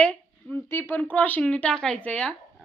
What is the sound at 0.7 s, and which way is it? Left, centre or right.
Music, left.